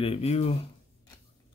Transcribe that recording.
View.